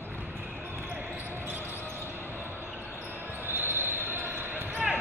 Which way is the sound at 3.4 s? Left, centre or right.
Right.